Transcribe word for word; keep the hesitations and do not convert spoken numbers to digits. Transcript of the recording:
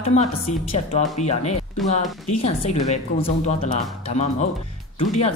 ပထမတစ်စီးဖြတ်သွားပြီးတာနဲ့သူဟာသည်းခံစိတ်တွေပဲကုန်ဆုံးသွားသလားဒါမှမဟုတ်ဒုတိယ။